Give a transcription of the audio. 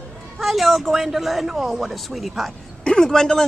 Hello, Gwendolyn. Oh, what a sweetie pie. Gwendolyn.